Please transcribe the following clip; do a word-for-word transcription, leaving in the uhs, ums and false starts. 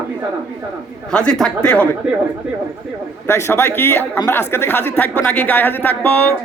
হাজির থাকতেই হবে। তাই সবাই কি আমরা আজকে থেকে হাজির থাকবো নাকি গায়ে হাজির থাকবো?